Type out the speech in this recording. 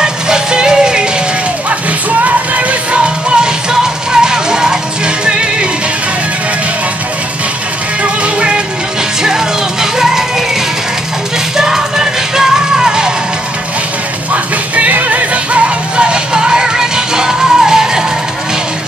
Ecstasy. I could swear there is someone somewhere watching me. Through the wind and the chill and the rain and the storm and the flood, I can feel his approach like a fire in the blood.